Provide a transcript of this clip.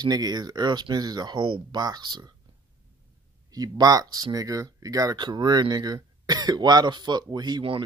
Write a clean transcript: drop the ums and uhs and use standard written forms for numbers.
Nigga is Errol Spence is a whole boxer. He boxed, nigga. He got a career, nigga. Why the fuck would he want to